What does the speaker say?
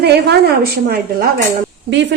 വേവാൻ ആവശ്യമായിട്ടുള്ള വെള്ളം. ബീഫ്.